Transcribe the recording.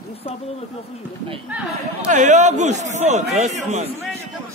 No sábado à noite ele fugir. Ei, Augusto, foda-se, mano.